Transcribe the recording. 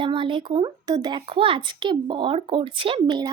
আসসালামু আলাইকুম। তো দেখো আজকে বর করছে মেরা।